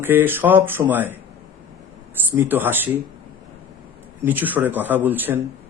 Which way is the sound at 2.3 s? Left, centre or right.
Centre.